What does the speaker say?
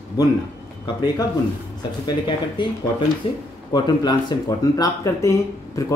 बुनना, कपड़े का बुनना। सबसे पहले क्या करते हैं, कॉटन प्लांट से हम कॉटन प्राप्त करते हैं। फिर।